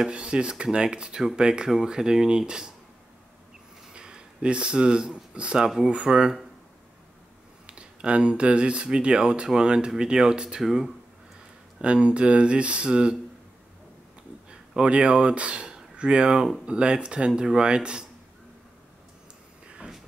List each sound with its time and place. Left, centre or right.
0.1 s speech: centre
3.9 s speech: centre
7.6 s speech: right
11.8 s speech: right
14.8 s speech: right